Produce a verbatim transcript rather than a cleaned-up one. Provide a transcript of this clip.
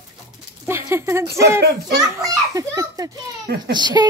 That's it. Chocolate poop.